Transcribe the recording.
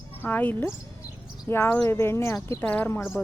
Oil ಯಾವ ಎಣ್ಣೆ ಹಾಕಿ ತಯಾರು ಮಾಡ್ಬೋದು.